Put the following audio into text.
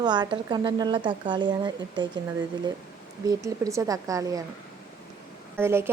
Water കണ്ടന്റുള്ള തക്കാളിയാണ് ഇട്ടേക്കുന്നത്. ഇതിൽ വീട്ടിൽ പിടിച്ച തക്കാളിയാണ്. അതിലേക്ക്.